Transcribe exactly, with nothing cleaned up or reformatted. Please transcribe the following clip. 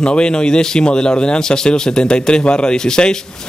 Noveno y décimo de la Ordenanza cero setenta y tres barra dieciséis.